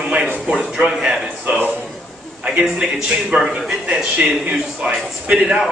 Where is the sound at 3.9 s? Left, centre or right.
Right.